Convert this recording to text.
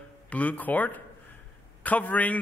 blue cord covering.